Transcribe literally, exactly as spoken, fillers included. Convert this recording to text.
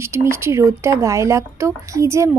মিষ্টি মিষ্টি রোদটা গায়ে লাগতো, কি যে।